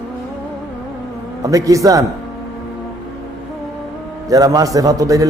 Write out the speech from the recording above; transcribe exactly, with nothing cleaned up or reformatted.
আপনি কি চান? যারা মারছে ফাতো।